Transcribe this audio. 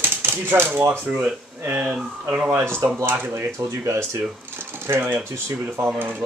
I keep trying to walk through it, and I don't know why I just don't block it like I told you guys to. Apparently I'm too stupid to follow my own